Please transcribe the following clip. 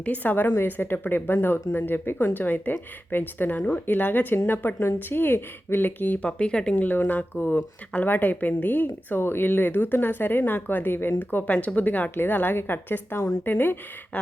సవరం వేసేటప్పుడు ఇబ్బంది అవుతుందని చెప్పి కొంచెం అయితే పెంచుతున్నాను. ఇలాగ చిన్నప్పటి నుంచి వీళ్ళకి పప్పీ కటింగ్లు నాకు అలవాటైపోయింది. సో వీళ్ళు ఎదుగుతున్నా సరే నాకు అది ఎందుకో పెంచబుద్ధి కావట్లేదు. అలాగే కట్ చేస్తూ ఉంటేనే.